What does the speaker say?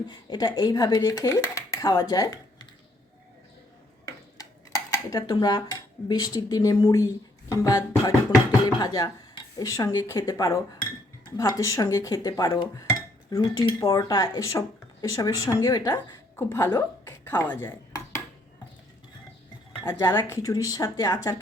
এটা এইভাবে রেখেই খাওয়া যায়। এটা তোমরা বৃষ্টির দিনে মুড়ি কিংবা হয়তো কোনো তেলে ভাজা এর সঙ্গে খেতে পারো, ভাতের সঙ্গে খেতে পারো, রুটি পরোটা এসবের সঙ্গেও এটা খুব ভালো খাওয়া যায়। আর যারা খিচুড়ির সাথে আচার।